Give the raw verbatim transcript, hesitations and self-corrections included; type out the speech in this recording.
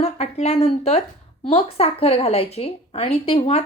आटल्यानंतर मग साखर घालायची आणि तेव्हा.